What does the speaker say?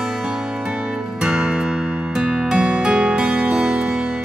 (no speech)